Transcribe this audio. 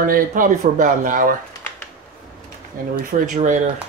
Marinate probably for about an hour in the refrigerator.